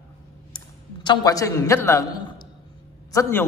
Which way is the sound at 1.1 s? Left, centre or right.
Centre.